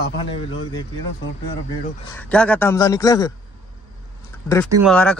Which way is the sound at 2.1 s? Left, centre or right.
Centre.